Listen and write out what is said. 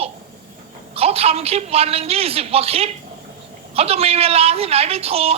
เขาทำคลิปวันหนึ่ง20กว่าคลิป เขาจะมีเวลาที่ไหนไปโทร